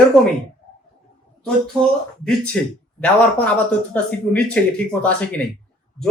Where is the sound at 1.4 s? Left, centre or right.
Centre.